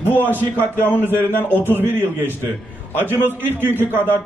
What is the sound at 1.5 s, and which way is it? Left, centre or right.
A man's voice, right.